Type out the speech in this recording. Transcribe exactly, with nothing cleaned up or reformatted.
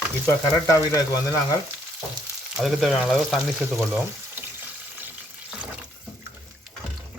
இப்போ கரெக்டாக வீட்டுக்கு வந்து நாங்கள் அதுக்கு தேவையான அளவு தண்ணி சேர்த்துக்கொள்வோம்.